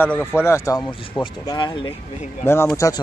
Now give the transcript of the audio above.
Lo que fuera, estábamos dispuestos. Vale, venga. Venga, muchachos.